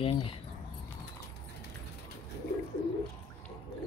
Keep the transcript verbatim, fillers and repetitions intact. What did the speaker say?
Bien.